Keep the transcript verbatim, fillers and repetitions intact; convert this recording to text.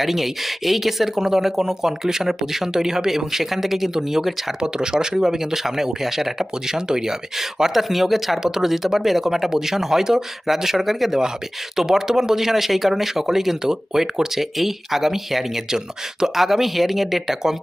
হিয়ারিংয়েই এই কেসের কোনো ধরনের কোনো কনক্লুশনের পজিশন তৈরি হবে এবং সেখান থেকে কিন্তু নিয়োগের ছাড়পত্র সরাসরিভাবে কিন্তু সামনে উঠে আসার একটা পজিশন তৈরি হবে। অর্থাৎ নিয়োগের ছাড়পত্র দিতে পারবে এরকম একটা পজিশন হয়তো রাজ্য সরকারকে দেওয়া হবে। তো বর্তমান পজিশনে সেই কারণে সকলেই কিন্তু ওয়েট করছে এই আগামী হিয়ারিংয়ের জন্য। তো আগামী হিয়ারিংয়ের ডেটটা কম।